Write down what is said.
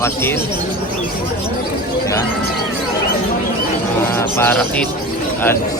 Katil. Yan. Mga parakit at